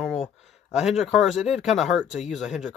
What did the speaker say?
Normal Hendrick cars. It did kind of hurt to use a Hendrick.